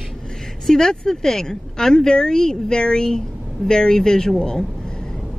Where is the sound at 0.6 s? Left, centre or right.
Centre.